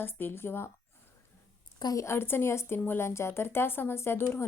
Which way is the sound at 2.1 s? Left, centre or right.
Left.